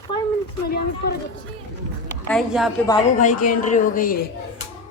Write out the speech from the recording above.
5 minutes मध्ये आम्ही परत येतो. गाइस, यहाँ पे बाबू भाई की एंट्री हो गई है.